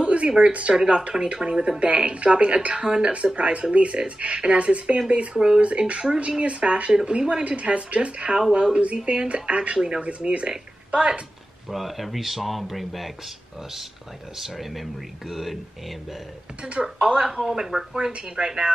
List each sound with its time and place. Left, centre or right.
0.0 s a sound: right
0.4 s speech: right
11.7 s speech: centre
14.3 s speech: centre
17.0 s speech: right
17.9 s speech: right